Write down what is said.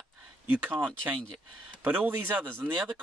You can't change it. But all these others, and the other